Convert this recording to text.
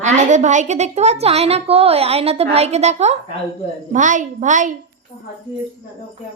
আয়নাতে ভাইকে দেখতে পাচ্ছ? আয়না কই? আয়নাতে ভাইকে দেখো। ভাই ভাই।